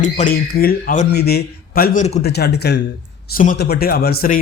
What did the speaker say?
அடிப்படையின் கீழ் அவர் மீது பல்வேறு குற்றச்சாட்டுகள் சுமத்தப்பட்டு அவர் சிறையில்.